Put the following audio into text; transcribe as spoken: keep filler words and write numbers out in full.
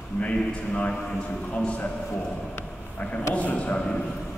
Made it tonight into concept form. I can also tell you.